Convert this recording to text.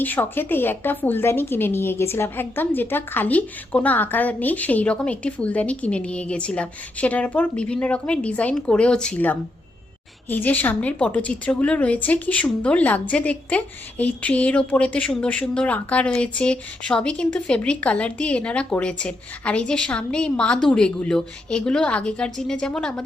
এই শখেতেই একটা ফুলদানি কিনে নিয়ে গেছিলাম, একদম যেটা খালি, কোনো আঁকা নেই, সেই রকম একটি ফুলদানি কিনে নিয়ে গেছিলাম। সেটার উপর বিভিন্ন রকমের ডিজাইন করেও ছিলাম। এই যে সামনের পটচিত্রগুলো রয়েছে, কি সুন্দর লাগছে দেখতে। এই ট্রের ওপরেতে সুন্দর সুন্দর আঁকা রয়েছে, সবই কিন্তু ফেব্রিক কালার দিয়ে এনারা করেছেন। আর এই যে সামনে এই মাদুর, এগুলো আগেকার দিনে যেমন আমাদের।